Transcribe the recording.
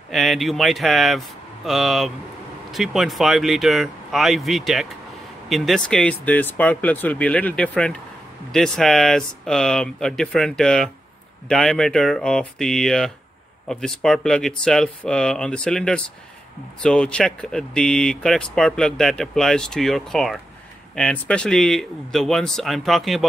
And you might have 3.5 liter iVTEC. In this case, the spark plugs will be a little different. This has a different diameter of the spark plug itself on the cylinders. So check the correct spark plug that applies to your car, and especially the ones I'm talking about.